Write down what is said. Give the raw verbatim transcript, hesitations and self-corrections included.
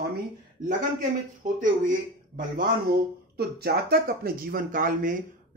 स्वामी लगन के मित्र होते हुए बलवान हो तो जातक अपने जीवन काल में।